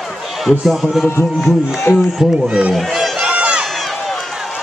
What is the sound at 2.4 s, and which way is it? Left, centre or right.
Speech, right.